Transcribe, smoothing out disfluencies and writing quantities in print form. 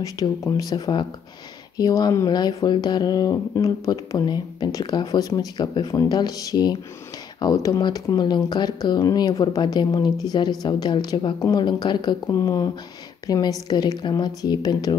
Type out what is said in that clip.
Știu cum să fac. Eu am live-ul, dar nu-l pot pune, pentru că a fost muzică pe fundal și automat cum îl încarcă, nu e vorba de monetizare sau de altceva, cum îl încarcă, cum primesc reclamații pentru.